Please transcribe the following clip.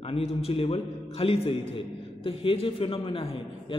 आणि तुमची लेवल खालीच आहे इथे. तर हे जे फेनॉमेना आहे याला.